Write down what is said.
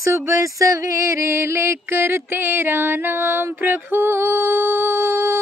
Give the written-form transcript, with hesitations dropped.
सुबह सवेरे लेकर तेरा नाम प्रभु।